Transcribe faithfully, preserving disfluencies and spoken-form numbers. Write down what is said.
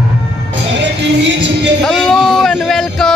Hello and welcome.